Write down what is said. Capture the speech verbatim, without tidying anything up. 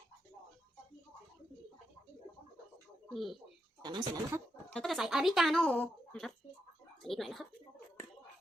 นี่จากนั้นเสร็จแล้วนะครับเราก็จะใส่อาริกาโน่นะครับใส่นิดหน่อยนะครับ